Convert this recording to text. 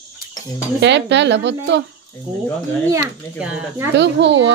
Cái đó là bút tua. Cứ hù.